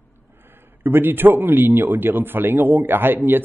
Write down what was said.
Über die Türkenlinie und deren Verlängerung erhalten jetzt